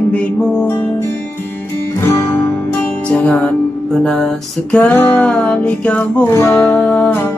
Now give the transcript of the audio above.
Bibirmu. Jangan pernah sekali kau buang.